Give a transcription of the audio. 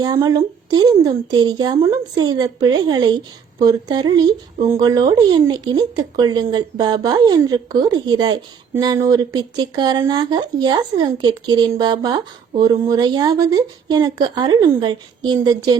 தெரியாமலும் தெரிந்தும் தெரியாமலும் செய்த பிழைகளை பொறுத்தருளி உங்களோடு என்னை இணைத்துக் கொள்ளுங்கள் பாபா என்று கூறுகிறாய். நான் ஒரு பிச்சைக்காரனாக யாசகம் கேட்கிறேன் பாபா, ஒரு முறையாவது எனக்கு அருளுங்கள். இந்த.